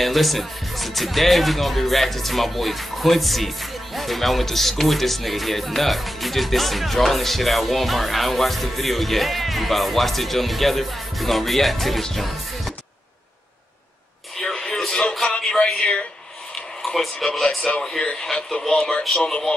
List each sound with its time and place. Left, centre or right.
0.0 s music: centre
14.4 s music: centre
16.8 s speech: centre; by 19.4 s left